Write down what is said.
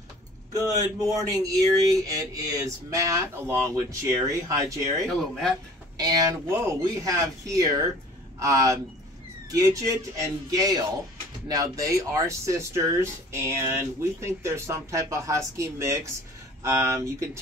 Good morning, Erie. It is Matt along with Jerry. Hi, Jerry. Hello, Matt. And whoa, we have here Gidget and Gail. Now, they are sisters, and we think they're some type of husky mix. You can